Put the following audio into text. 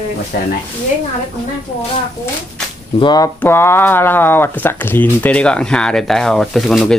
Wis enek. Piye ngarit meneh apa ora aku? Nggo apa lah wedhus sak glintir kok ngarit ae wedhus ngono ki.